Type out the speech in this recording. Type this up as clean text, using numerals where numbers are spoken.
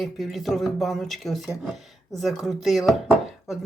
Півлітрових баночки, ось я закрутила.